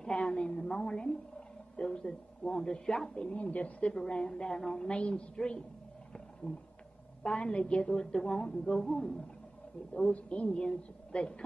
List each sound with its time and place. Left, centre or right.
0.0 s a woman's voice: centre
3.3 s a woman's voice: left
3.9 s a woman's voice: centre
10.1 s a woman's voice: left
10.6 s a woman's voice: centre